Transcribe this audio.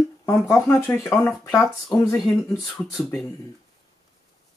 Man braucht natürlich auch noch Platz, um sie hinten zuzubinden.